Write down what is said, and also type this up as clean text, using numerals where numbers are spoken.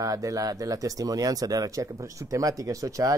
Della testimonianza della ricerca su tematiche sociali.